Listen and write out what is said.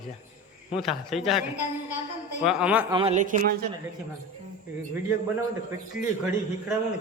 હું થઈ જાય કે પણ આમાં લેખીમાન છે ને, લેખીમાન વિડીયો બનાવું તો કેટલી ઘડી શીખડાવું ને.